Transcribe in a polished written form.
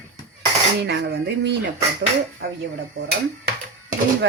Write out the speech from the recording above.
இனி நாங்கள் வந்து மீனை போட்டு அவிய விட போகிறோம். மீன்.